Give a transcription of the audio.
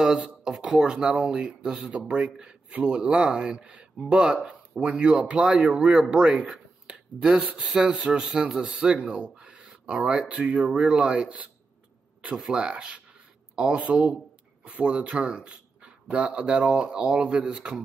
Of course, not only this is the brake fluid line, but when you apply your rear brake, this sensor sends a signal, all right, to your rear lights to flash. Also for the turns, that all of it is combined.